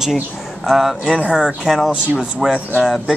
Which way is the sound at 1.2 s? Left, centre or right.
Right.